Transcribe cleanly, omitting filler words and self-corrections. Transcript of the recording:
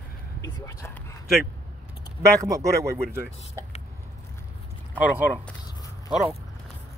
Easy, watch out. Jay, back him up. Go that way with it, Jay. Hold on, hold on. Hold on.